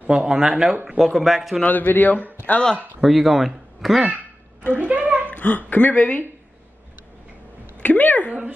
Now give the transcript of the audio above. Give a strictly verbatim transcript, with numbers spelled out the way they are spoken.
Well, on that note, welcome back to another video. Ella, where are you going? Come here. Come here, baby. Come here.